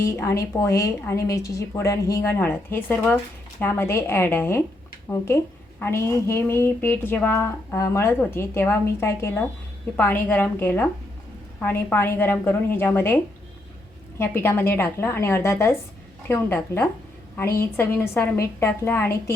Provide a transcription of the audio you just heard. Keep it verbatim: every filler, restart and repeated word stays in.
आणि पोहे आणि मिरचीची पूड आणि हिंग आणि हळद हे सर्व यामध्ये ॲड आहे. ओके. आणि हे मी पीठ जेव्हा मळत होती तेव्हा मी काय केलं की पाणी गरम केलं आणि पाणी गरम करून ह्याच्यामध्ये ह्या पिठामध्ये टाकलं आणि अर्धा तास ठेवून टाकलं आणि चवीनुसार मीठ टाकलं आणि.